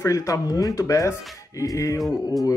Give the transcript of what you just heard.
Ele tá muito bass e o